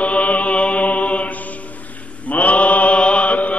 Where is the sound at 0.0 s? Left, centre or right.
Left.